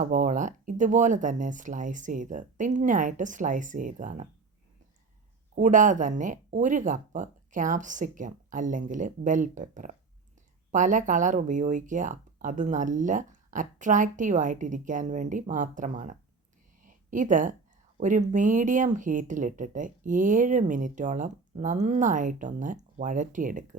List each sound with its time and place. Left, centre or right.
0.0 s speech: right
5.5 s speech: right
16.8 s a sound: right
17.9 s speech: right